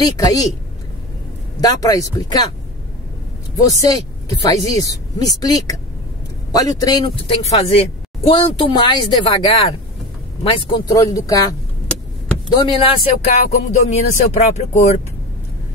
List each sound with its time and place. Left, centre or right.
0.0 s speech: centre
1.6 s speech: centre
3.8 s speech: centre